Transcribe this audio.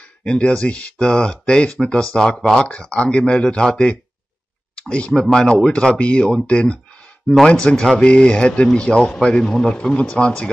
in der sich der Dave mit der Star Quark angemeldet hatte. Ich mit meiner Ultra B und den 19 kW hätte mich auch bei den 125er.